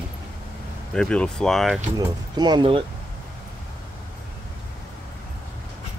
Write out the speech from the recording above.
Maybe it'll fly. Who knows? Come on, Millet.